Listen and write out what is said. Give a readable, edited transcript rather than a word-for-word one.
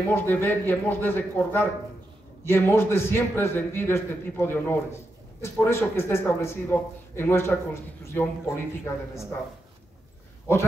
Hemos de ver y hemos de recordar y hemos de siempre rendir este tipo de honores. Es por eso que está establecido en nuestra Constitución Política del Estado. Otra